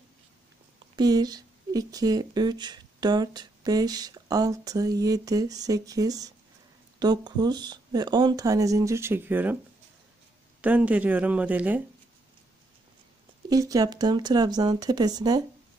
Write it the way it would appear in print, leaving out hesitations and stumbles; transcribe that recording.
1, 2, 3, 4, 5, 6, 7, 8, 9 ve 10 tane zincir çekiyorum. Döndürüyorum modeli. İlk yaptığım trabzanın tepesine.